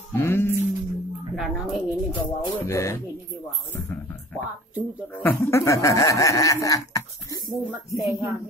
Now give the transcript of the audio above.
Lanange ngene kok wau, wedok ngene iki wau. Padu terus. Mumet.